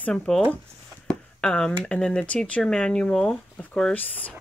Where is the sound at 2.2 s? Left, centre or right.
Left.